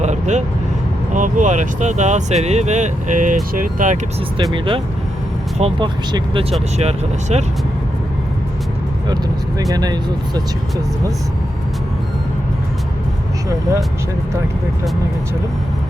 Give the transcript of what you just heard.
Vardı. Ama bu araçta daha seri ve şerit takip sistemiyle kompakt bir şekilde çalışıyor arkadaşlar. Gördüğünüz gibi gene 130'a çıktı hızımız. Şöyle şerit takip ekranına geçelim.